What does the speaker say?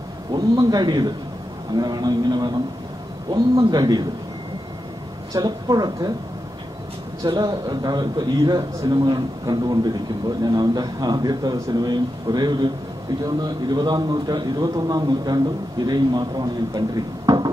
ഒന്നും ഗൈഡ് ചെയ്തിട്ടില്ല. അങ്ങനെ വേണം ഇങ്ങനെ വേണം ഒന്നും ഗൈഡ് ചെയ്തിട്ടില്ല. ചിലപ്പോഴൊക്കെ ചില ഇപ്പൊ ഇര സിനിമ കണ്ടുകൊണ്ടിരിക്കുമ്പോൾ ഞാൻ അവന്റെ ആദ്യത്തെ സിനിമയും ഒരേ ഒരു, എനിക്ക് തോന്നുന്നു 20-ാം നൂറ്റാണ്ടും ഇരയും മാത്രമാണ് ഞാൻ കണ്ടിരിക്കുന്നത്.